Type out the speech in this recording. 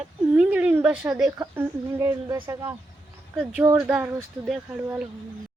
મીંદડીની બસા દેખા, મીંદડીની બસા કહું, કંઈક જોરદાર વસ્તુ દેખાડું. હાલો.